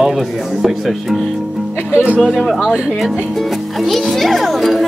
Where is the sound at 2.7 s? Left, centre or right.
Centre.